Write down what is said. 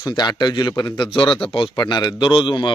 ते 28 जुलैपर्यंत जोराचा पाऊस पडणार आहे. दररोज.